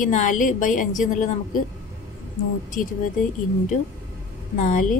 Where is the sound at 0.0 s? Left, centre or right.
Left.